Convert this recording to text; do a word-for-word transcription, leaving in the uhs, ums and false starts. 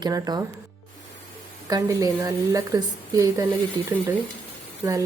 കേട്ടോ. കണ്ടില്ലേ, നല്ല ക്രിസ്പിയായി തന്നെ കിട്ടിയിട്ടുണ്ട്. നല്ല.